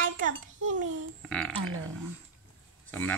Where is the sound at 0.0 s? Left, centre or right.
Right.